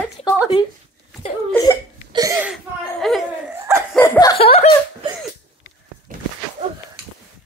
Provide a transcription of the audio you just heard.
Holy.